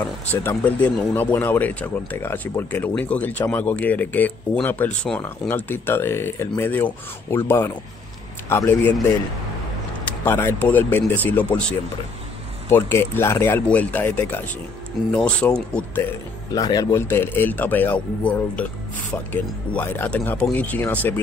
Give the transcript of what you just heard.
Se están perdiendo una buena brecha con Tekashi, porque lo único que el chamaco quiere es que una persona, un artista del medio urbano, hable bien de él para él poder bendecirlo por siempre. Porque la real vuelta de Tekashi no son ustedes. La real vuelta de él, él está pegado world fucking wide. Hasta en Japón y China se